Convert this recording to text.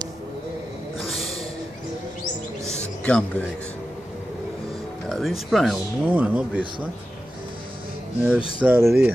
Scumbags. I've been spraying all morning, obviously. Now they've started here.